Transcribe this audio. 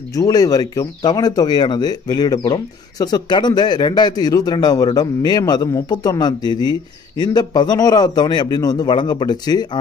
ஜூலை வரைக்கும் தவணை தொகையானது வெளியிடப்படும். ஸோ கடந்த 2022ஆம் வருடம் மே மாதம் 31ஆம் தேதி இந்த 11வது தவணை அப்படின்னு வந்து வழங்கப்பட்டுச்சு.